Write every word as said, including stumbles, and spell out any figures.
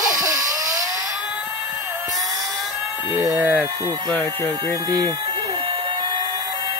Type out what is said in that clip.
Yeah, cool fire truck, Randy.